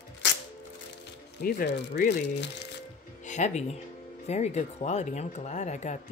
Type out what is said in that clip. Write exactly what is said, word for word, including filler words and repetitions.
These are really heavy, very good quality. I'm glad I got